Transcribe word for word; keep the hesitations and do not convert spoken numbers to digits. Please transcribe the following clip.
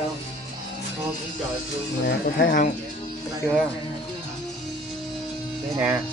Nè, có thấy không? Thấy chưa? Đây nè.